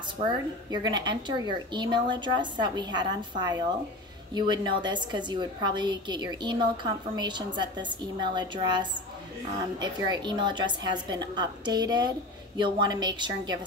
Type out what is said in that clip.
Password. You're going to enter your email address that we had on file. You would know this because you would probably get your email confirmations at this email address. If your email address has been updated, you'll want to make sure and give a